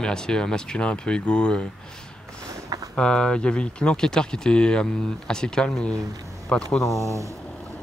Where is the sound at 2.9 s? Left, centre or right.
Centre.